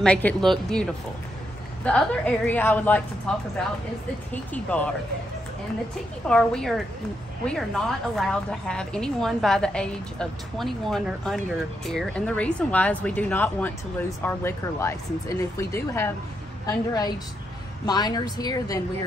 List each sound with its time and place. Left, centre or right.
0.0 s a woman's voice: centre
1.9 s a woman's voice: centre
6.2 s a woman's voice: centre